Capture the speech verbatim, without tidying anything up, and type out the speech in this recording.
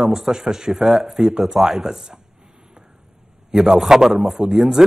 مستشفى الشفاء في قطاع غزة. يبقى الخبر المفروض ينزل.